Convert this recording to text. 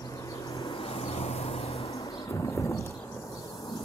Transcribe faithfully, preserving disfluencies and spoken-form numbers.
(no speech)